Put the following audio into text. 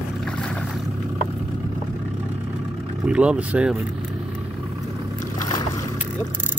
We love a salmon. Yep.